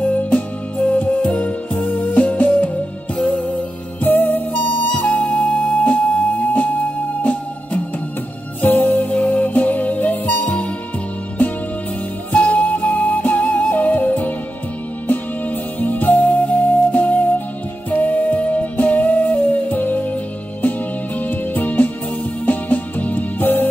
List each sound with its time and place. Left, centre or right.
0.0 s music: left
15.8 s music: left
21.2 s music: left